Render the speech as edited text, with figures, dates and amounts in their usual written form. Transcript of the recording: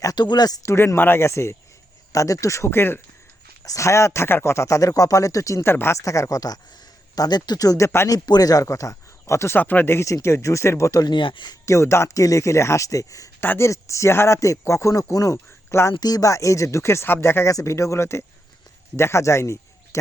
এতগুলা স্টুডেন্ট মারা গেছে, তাদের তো শোকের ছায়া থাকার কথা, তাদের কপালে তো চিন্তার ভাঁজ থাকার কথা, তাদের তো চোখ দিয়ে পানি পড়ে যাওয়ার কথা। অথচ আপনারা দেখেছেন কেউ জুসের বোতল নিয়ে, কেউ দাঁত কেলে কেলে হাসতে। তাদের চেহারাতে কখনো কোনো ক্লান্তি বা এই যে দুঃখের ছাপ দেখা গেছে ভিডিওগুলোতে? দেখা যায়নি।